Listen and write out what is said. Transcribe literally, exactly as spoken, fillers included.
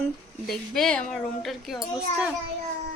দেখবে আমার রুমটার কি অবস্থা।